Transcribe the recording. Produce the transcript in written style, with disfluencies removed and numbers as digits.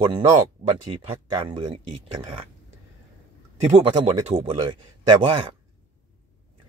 คนนอกบัญชีพรรคการเมืองอีกต่างหาก ที่พูดมาทั้งหมดนี่ถูกหมดเลย แต่ว่า